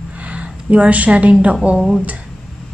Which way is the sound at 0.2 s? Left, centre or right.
Right.